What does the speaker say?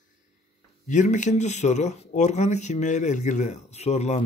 22. soru organik kimya ile ilgili sorulan.